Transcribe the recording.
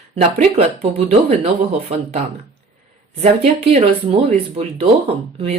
Наприклад, побудови нового фонтана. Завдяки розмові з бульдогом він